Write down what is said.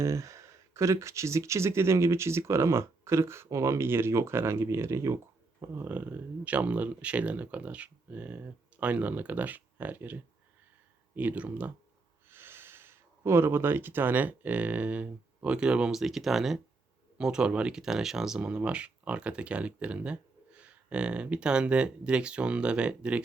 Kırık, çizik. Çizik dediğim gibi çizik var ama kırık olan bir yeri yok. Herhangi bir yeri yok. Camların şeylerine kadar, aynalarına kadar her yeri iyi durumda. Bu arabada iki tane, bu akülü arabamızda iki tane motor var. İki tane şanzımanı var arka tekerleklerinde. Bir tane de direksiyonda ve